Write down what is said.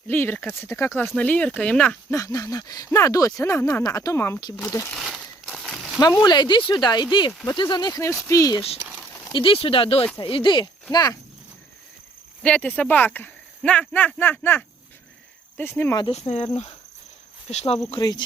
Ліверка, це така класна ліверка. Їм на, на, на, на, на, доця, на, на, на, а то мамки буде. Мамуля, йди сюди, йди, бо ти за них не вспієш. Іди сюди, доця, іди, на. Де ти, собака? На, на, на, на. Десь нема, десь, мабуть, пішла в укриття.